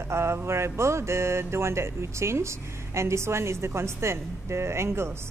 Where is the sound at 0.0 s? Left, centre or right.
Right.